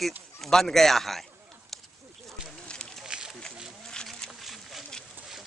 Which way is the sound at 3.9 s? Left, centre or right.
Centre.